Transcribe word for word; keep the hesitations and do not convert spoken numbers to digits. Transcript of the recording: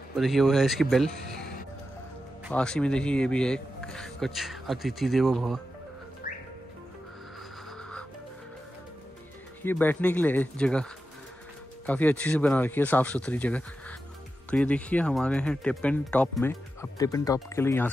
और देखिए वो है इसकी बेल। पास ही में देखिए ये भी है एक कच्छ अतिथि देवो भव। ये बैठने के लिए जगह काफ़ी अच्छी से बना रखी है, साफ़ सुथरी जगह। तो ये देखिए हम आ गए हैं टेपन टॉप में। अब टेपन टॉप के लिए यहाँ।